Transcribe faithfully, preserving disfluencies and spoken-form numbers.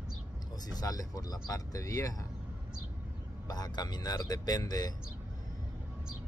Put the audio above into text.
O si sales por la parte vieja, vas a caminar, depende.